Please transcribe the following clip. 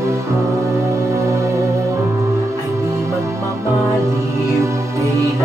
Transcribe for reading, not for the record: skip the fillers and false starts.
Mo ay di magmamaliw.